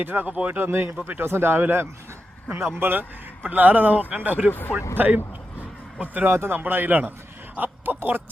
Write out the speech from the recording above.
നൈറ്റിനൊക്കെ പോയിട്ട് വന്ന് കഴിഞ്ഞപ്പോൾ പിറ്റേ ദിവസം രാവിലെ നമ്മൾ പിള്ളേരെ നോക്കേണ്ട ഒരു ഫുൾ ടൈം ഉത്തരവാദിത്തം നമ്മുടെ കയ്യിലാണ്. അപ്പോൾ കുറച്ച്.